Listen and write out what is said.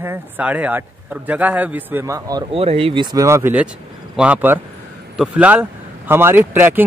है 8:30 और जगह है विस्वेमा और वो रही विस्वेमा विलेज वहाँ पर। तो फिलहाल हमारी ट्रैकिंग।